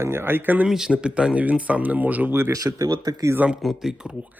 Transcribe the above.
А економічне питання він сам не може вирішити. От такий замкнутий круг.